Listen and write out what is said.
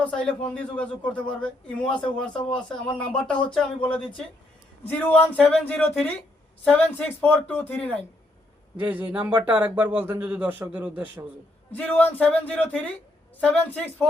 চাইলে ফোন দিয়ে যোগাযোগ করতে পারবে, ইমো আছে, হোয়াটসঅ্যাপও আছে। আমার নাম্বারটা হচ্ছে, আমি বলে দিচ্ছি, 01703764239। জি জি, নাম্বারটা আরেকবার বলতেন যদি দর্শকদের উদ্দেশ্যে হুজুর। 0170376।